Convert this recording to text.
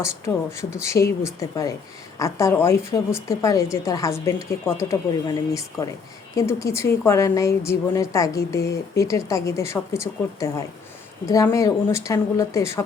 কষ্ট শুধু সেই বুঝতে পারে, আর তার ওয়াইফরা বুঝতে পারে যে তার হাজব্যান্ডকে কতটা পরিমাণে মিস করে। কিন্তু কিছুই করার নাই, জীবনের তাগিদে, পেটের তাগিদে সব কিছু করতে হয়। গ্রামের অনুষ্ঠানগুলোতে সব।